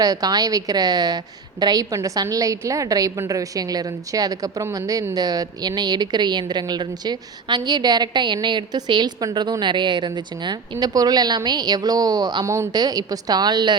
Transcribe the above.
காய வைக்கிற, ட்ரை பண்ணுற, சன்லைட்டில் ட்ரை பண்ணுற விஷயங்கள் இருந்துச்சு. அதுக்கப்புறம் வந்து இந்த எண்ணெய் எடுக்கிற இயந்திரங்கள் இருந்துச்சு. அங்கேயே டைரெக்டாக எண்ணெய் எடுத்து சேல்ஸ் பண்ணுறதும் நிறைய இருந்துச்சுங்க. இந்த பொருள் எல்லாமே எவ்வளோ அமௌண்ட்டு, இப்போ ஸ்டாலில்.